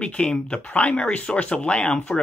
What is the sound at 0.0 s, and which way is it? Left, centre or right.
Speech, left.